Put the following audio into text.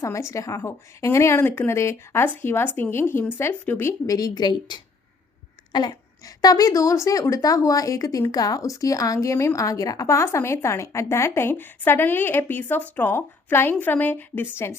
समझ रहा हो. എങ്ങനെയാണ് നിൽക്കുന്നത്? As he was thinking himself to be very great, അല്ലേ? तभी दूर से उड़ता हुआ एक तिनका उसकी आंखें में आ गिरा. അപ്പോൾ ആ സമയത്താണ്, at that time, suddenly a piece of straw flying from a distance.